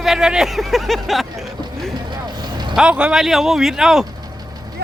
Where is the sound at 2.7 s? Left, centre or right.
Centre.